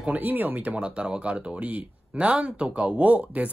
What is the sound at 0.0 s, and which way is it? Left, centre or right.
Speech, right.